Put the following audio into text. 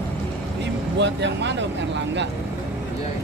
Ini buat yang mana Om Erlangga? Iya.